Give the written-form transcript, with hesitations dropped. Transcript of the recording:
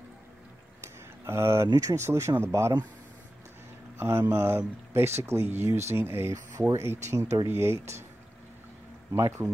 Nutrient solution on the bottom. I'm basically using a 41838 micro.